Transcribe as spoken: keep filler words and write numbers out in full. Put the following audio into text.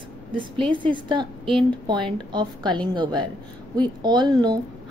This place is the end point of Kalinga Ware. We all know.